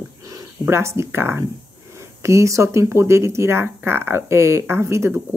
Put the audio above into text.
O braço de carne, que só tem poder de tirar a vida do corpo.